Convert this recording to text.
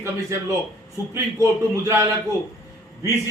కమిషన్లో supreme court ముదిరాజులకు BC.